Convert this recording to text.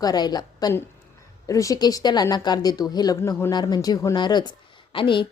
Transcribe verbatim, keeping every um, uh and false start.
करायला, पण ऋषिकेश त्याला नकार देतो. हे लग्न होणार म्हणजे होणारच आणि.